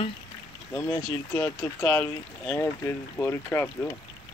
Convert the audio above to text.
No man should call me and help you about the crop though.